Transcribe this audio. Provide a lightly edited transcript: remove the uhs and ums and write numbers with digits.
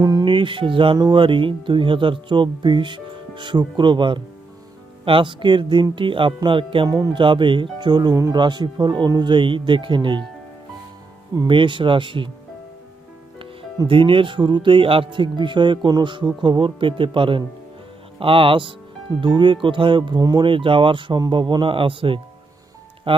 19 জানুয়ারি 2024 শুক্রবার। আজকের দিনটি আপনার কেমন যাবে, চলুন রাশিফল অনুযায়ী দেখে নেই। মেষ রাশি, দিনের শুরুতেই আর্থিক বিষয়ে কোনো সুখবর পেতে পারেন। আজ দূরে কোথাও ভ্রমণে যাওয়ার সম্ভাবনা আছে।